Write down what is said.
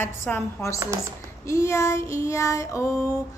Had some horses, E-I-E-I-O.